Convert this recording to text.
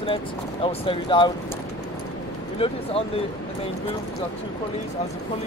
In it, that will slow you down. You notice on the main boom you've got two pulleys, and there's a pulley.